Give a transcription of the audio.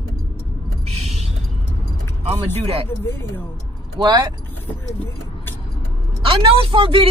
I'm gonna do that. The video. What? I know it's for video.